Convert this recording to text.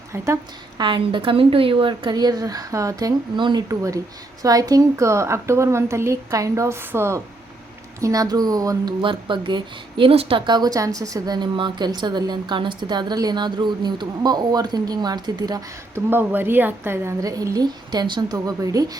ಆಯಿತಾ? And coming to your career thing, no need to worry. So I think October ಮಂತಲ್ಲಿ kind of ಏನಾದರೂ ಒಂದು work ಬಗ್ಗೆ ಏನೋ stuck ಆಗೋ ಚಾನ್ಸಸ್ ಇದೆ ನಿಮ್ಮ ಕೆಲಸದಲ್ಲಿ ಅಂತ ಕಾಣಿಸ್ತಿದೆ. ಅದರಲ್ಲಿ ಏನಾದರೂ ನೀವು ತುಂಬ ಓವರ್ ಥಿಂಕಿಂಗ್ ಮಾಡ್ತಿದ್ದೀರಾ, ತುಂಬ ವರಿ ಆಗ್ತಾ ಇದೆ ಅಂದರೆ ಇಲ್ಲಿ ಟೆನ್ಷನ್ ತೊಗೋಬೇಡಿ.